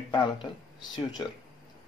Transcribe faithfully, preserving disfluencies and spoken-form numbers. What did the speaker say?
Palatal suture.